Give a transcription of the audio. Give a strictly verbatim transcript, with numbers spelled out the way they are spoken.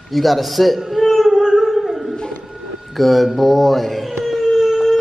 You gotta sit. Good boy.